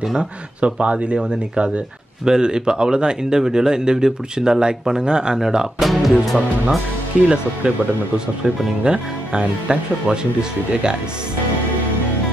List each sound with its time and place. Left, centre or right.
0.0 s speech: centre
0.6 s speech: right
5.8 s speech: centre
7.6 s speech: right
8.8 s speech: right